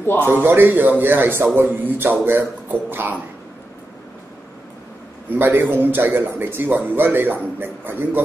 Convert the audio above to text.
除咗呢樣嘢係受個宇宙嘅局限，唔係你控制嘅能力之外，如果你能力係應該。